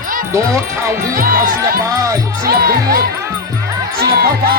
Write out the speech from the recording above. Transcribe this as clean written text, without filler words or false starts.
โดนเข่าคืนเอาเสียบไป เสียบคืน เสียบเข้าไป